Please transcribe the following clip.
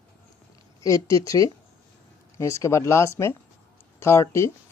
83, इसके बाद लास्ट में 30।